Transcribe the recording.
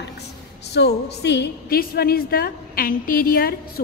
So see, this one is the anterior.